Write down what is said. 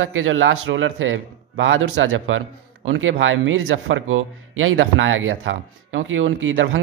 के जो last ruler थे बहादुर शाह जफ़र, उनके भाई मीर जफ़र को यहीं दफनाया गया था, क्योंकि उनकी दरभंगा।